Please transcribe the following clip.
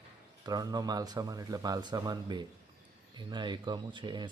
ત્રણનો માલ સામાન એટલે માલ સામાન 2, એના એકમો છે.